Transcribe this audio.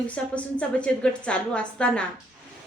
दिवसापासूनचा बचत गट चालू असताना.